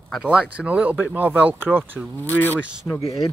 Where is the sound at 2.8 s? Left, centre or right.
Left.